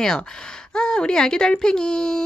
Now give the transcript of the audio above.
아, 우리 아기 달팽이.